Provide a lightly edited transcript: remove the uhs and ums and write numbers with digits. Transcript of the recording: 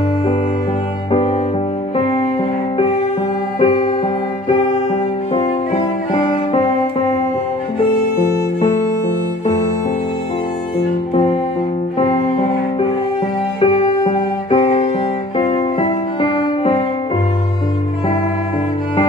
(no speech)